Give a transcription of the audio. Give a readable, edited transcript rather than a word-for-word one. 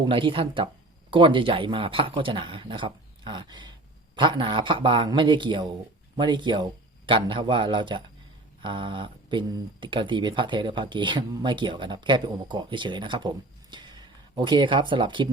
องค์ไหนที่ท่านจับก้อนใหญ่ๆมาพระก็จะหนานะครับ พระหนาพระบางไม่ได้เกี่ยวกันนะครับว่าเราจะ เป็นการันตีเป็นพระแท้หรือพระเก๊ไม่เกี่ยวกันครับแค่เป็นองค์ประกอบเฉยๆนะครับผม โอเคครับสำหรับคลิป